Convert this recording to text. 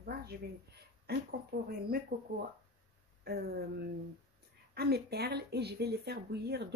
Voir, je vais incorporer mes cocos à mes perles et je vais les faire bouillir.